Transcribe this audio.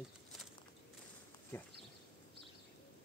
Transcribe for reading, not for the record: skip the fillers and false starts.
Kettő.